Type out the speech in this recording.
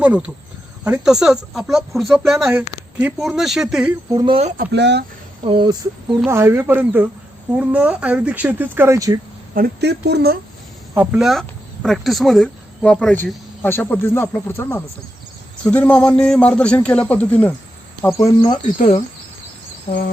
बनवतो. आणि तसंच आपला पुढचा प्लॅन आहे की पूर्ण शेती, पूर्ण आपल्या पूर्ण हायवेपर्यंत पूर्ण आयुर्वेदिक शेतीच करायची आणि ते पूर्ण आपल्या प्रॅक्टिसमध्ये वापरायची. अशा पद्धतीनं आपला पुढचा मानस आहे. सुधीर मामांनी मार्गदर्शन केल्या पद्धतीनं आपण इथं.